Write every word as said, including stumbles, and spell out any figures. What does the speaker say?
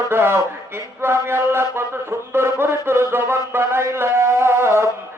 দাও, কিন্তু আমি আল্লাহ কত সুন্দর করে তোর জবান বানাইলাম।